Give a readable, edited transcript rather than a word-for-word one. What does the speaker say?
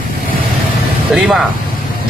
5.